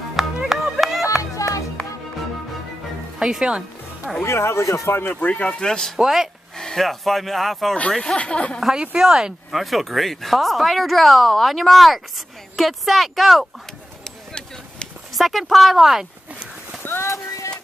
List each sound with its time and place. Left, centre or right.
0.1 s music: centre
1.3 s music: left
1.8 s music: centre
3.2 s speech: centre
4.2 s speech: left
5.1 s speech: centre
5.9 s speech: centre
6.6 s speech: centre
8.0 s speech: centre
8.5 s speech: centre
15.1 s speech: centre
16.8 s clip-clop: left